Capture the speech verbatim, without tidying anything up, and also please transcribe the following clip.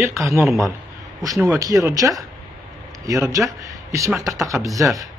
يلقاه normal. وشنو هو كي يرجع يرجع يسمع طقطقة بزاف.